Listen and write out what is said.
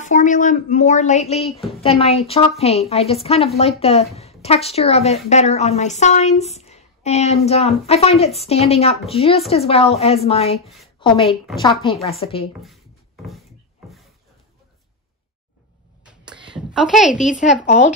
Formula more lately than my chalk paint. I just kind of like the texture of it better on my signs, and I find it standing up just as well as my homemade chalk paint recipe. Okay, these have all